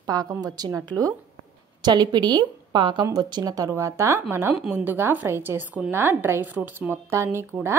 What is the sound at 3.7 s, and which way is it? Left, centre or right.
A woman's voice, right.